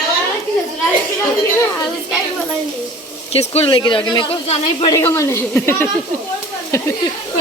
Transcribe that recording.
किसको लेके जाओगे मेरे को? जाना ही पड़ेगा मने।